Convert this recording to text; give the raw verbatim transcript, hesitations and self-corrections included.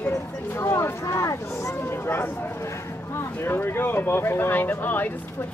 Oh, God. Here we go, Buffalo. Right behind him. Oh, I just clicked.